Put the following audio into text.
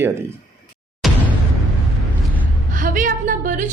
હતી. હવે આપના ભરૂચ.